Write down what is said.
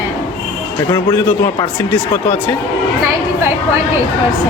এখনো পর্যন্ত তোমার পার্সেন্টেজ কত আছে? 95.8%।